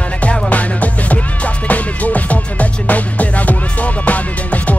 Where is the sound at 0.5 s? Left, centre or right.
Left.